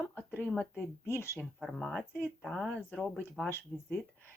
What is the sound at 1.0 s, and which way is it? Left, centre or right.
Speech, left.